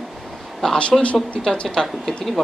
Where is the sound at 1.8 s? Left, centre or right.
Centre.